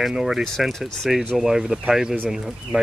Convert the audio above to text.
And already sent its seeds all over the pavers and